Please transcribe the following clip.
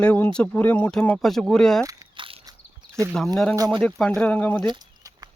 लय उंच पुरे मोठ्या मापाचे गोरे आहे. एक धामण्या रंगामध्ये, एक पांढऱ्या रंगामध्ये.